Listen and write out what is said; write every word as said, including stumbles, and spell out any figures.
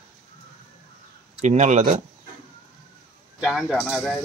പിന്നുള്ളത് സ്റ്റാൻഡാണ്. അതായത്.